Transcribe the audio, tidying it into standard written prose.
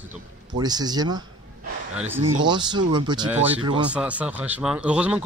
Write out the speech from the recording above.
C'est top. Pour les 16e, Ah, les une grosse ou un petit pour aller plus loin? Ça, franchement, heureusement.